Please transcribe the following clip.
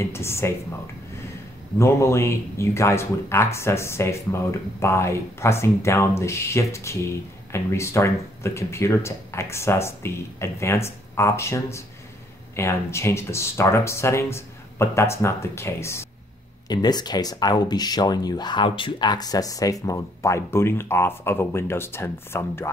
Into SafeMode. Normally, you guys would access safe mode by pressing down the shift key and restarting the computer to access the advanced options and change the startup settings, but that's not the case. In this case, I will be showing you how to access safe mode by booting off of a Windows 10 thumb drive.